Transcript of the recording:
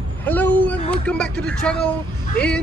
Hello and welcome back to the channel. In